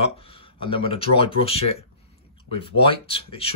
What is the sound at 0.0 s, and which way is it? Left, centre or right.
Speech, centre.